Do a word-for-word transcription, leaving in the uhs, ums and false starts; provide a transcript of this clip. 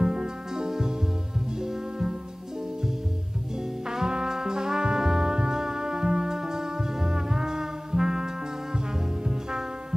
(no speech)